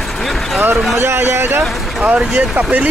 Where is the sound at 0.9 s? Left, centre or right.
Right.